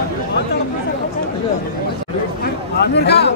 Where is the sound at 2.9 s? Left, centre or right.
Left.